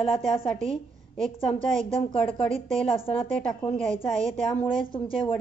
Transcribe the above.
त्यासाठी एक चमचा एकदम कडकडीत तेल असताना ते टाकून घ्यायचं आहे. त्यामुळेच तुमचे वडे.